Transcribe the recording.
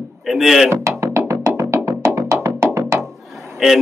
And then, and